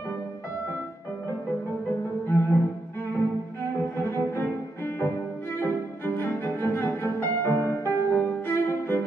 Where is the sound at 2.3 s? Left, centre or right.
Left.